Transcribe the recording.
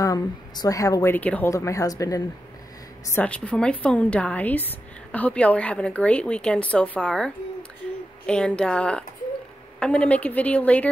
So I have a way to get a hold of my husband and such before my phone dies. I hope y'all are having a great weekend so far. And I'm going to make a video later.